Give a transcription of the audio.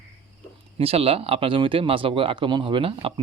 ইনশাল্লাহ আপনার জমিতে মাজরা পোকার আক্রমণ হবে না। আপনি।